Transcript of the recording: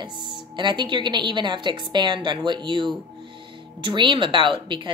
And I think you're going to even have to expand on what you dream about, because